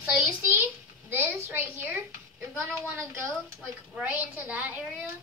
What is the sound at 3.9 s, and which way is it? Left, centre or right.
Speech, centre.